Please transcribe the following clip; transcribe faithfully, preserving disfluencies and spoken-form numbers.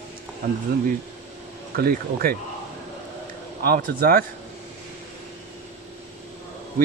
And then we click OK. After that, we